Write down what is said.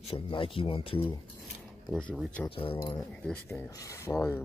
It's a Nike one too. Where's the retail tag on it? This thing is fire.